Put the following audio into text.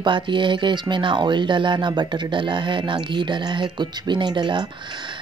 बात यह है कि इसमें ना ऑयल डला, ना बटर डला है, ना घी डला है, कुछ भी नहीं डला।